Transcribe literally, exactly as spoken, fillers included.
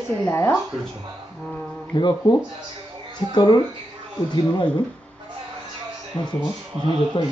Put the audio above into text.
수 있나요? 그렇죠. 아. 해갖고 색깔을 어떻게 넣나 이걸? 알았어 봐. 이상해졌다.